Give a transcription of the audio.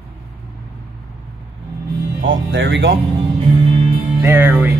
Oh, there we go. There we